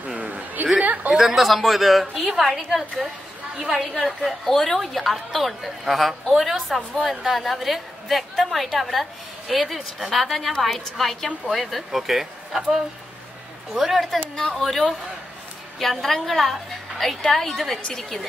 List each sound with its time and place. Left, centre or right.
0.2 s a sound: right
1.1 s a woman's voice: centre
13.7 s a woman's voice: centre